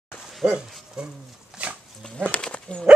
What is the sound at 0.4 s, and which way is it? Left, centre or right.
Speech, centre.